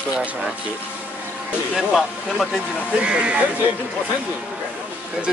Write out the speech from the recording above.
お願いします。現場展示。